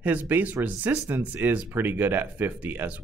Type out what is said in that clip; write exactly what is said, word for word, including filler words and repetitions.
His base resistance is pretty good at fifty as